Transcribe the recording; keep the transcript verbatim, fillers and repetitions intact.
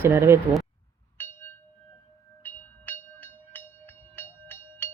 நிறைவேற்றுவோம்.